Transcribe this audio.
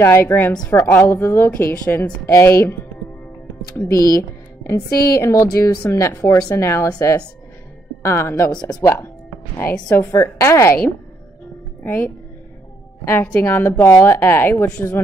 Diagrams for all of the locations, A, B, and C, and we'll do some net force analysis on those as well. Okay, so for A, right, acting on the ball at A, which is when